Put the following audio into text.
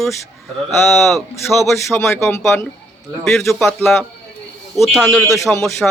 সহবাসের সময় কম পান, বীর্য পাতলা, উত্থানজনিত সমস্যা।